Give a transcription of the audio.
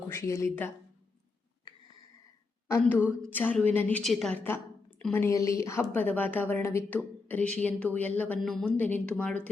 ಖುಷಿಯಲ್ಲಿದ್ದ. ಅಂದು ಚಾರುವಿನ ನಿಶ್ಚಿತಾರ್ಥ. ಮನೆಯಲ್ಲಿ ಹಬ್ಬದ ವಾತಾವರಣವಿತ್ತು. ರಿಷಿಯಂತೂ ಎಲ್ಲವನ್ನೂ ಮುಂದೆ ನಿಂತು ಮಾಡುತ್ತಿದ್ದ.